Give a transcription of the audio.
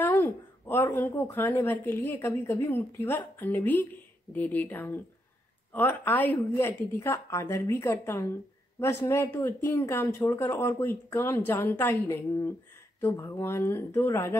हूँ और उनको खाने भर के लिए कभी कभी मुट्ठी भर अन्न भी दे देता हूँ और आए हुए अतिथि का आदर भी करता हूँ। बस मैं तो तीन काम छोड़कर और कोई काम जानता ही नहीं हूँ। तो राजा।